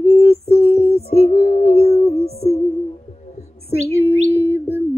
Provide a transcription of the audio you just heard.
Faces here you'll see. Save the.